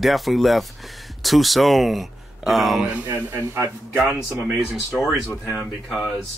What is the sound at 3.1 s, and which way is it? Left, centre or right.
Speech, right.